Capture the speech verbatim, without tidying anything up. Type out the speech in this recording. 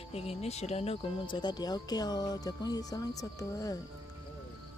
Thì cái này sẽ đâu cũng muốn cho ta đi ok cho phong như sao lên cho tôi.